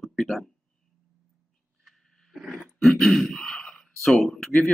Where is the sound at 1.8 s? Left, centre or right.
Centre.